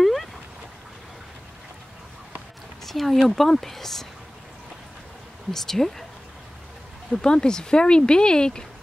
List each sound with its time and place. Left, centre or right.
0.0 s a sound: centre
2.8 s speech: centre
5.5 s speech: centre
7.2 s speech: centre